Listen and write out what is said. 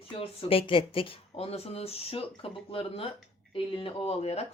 Beklettik. Ondan sonra şu kabuklarını elinle ovalayarak.